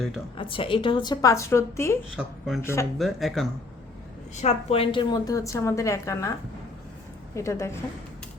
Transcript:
এটা। আচ্ছা, এটা হচ্ছে 5 রত্তি। 7 পয়েন্টের মধ্যে 1 আনা। 7 পয়েন্টের মধ্যে হচ্ছে আমাদের 1 আনা। এটা দেখেন।